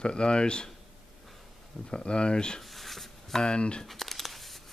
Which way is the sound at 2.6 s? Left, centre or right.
Centre.